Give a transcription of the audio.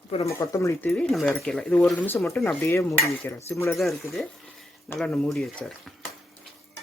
இப்போ நம்ம கொத்தமல்லி தூவி நம்ம இறக்கிடலாம். இது ஒரு நிமிஷம் மட்டும் நான் அப்படியே மூடி வைக்கிறேன். சிம்மில் தான் இருக்குது. நல்லா நான் மூடி வச்சார்.